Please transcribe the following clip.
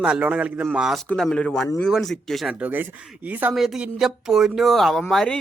നല്ലോണം കളിക്കുന്ന മാസ്കും തമ്മിലൊരു 1v1 situation കേട്ടോ ഗൈസ്. ഈ സമയത്ത് എന്റെ പൊന്നോ, അവന്മാർ.